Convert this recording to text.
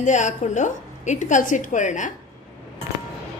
ಹಾಕ್ಕೊಂಡು ಹಿಟ್ಟು ಕಲಸಿಟ್ಕೊಳ್ಳೋಣ.